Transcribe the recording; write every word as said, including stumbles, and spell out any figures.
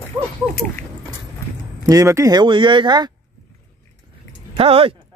Gì mà ký hiệu gì ghê hả? Hả ơi.